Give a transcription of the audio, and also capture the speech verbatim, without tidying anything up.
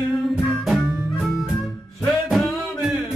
Straight from